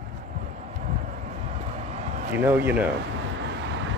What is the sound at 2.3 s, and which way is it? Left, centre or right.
Speech, centre.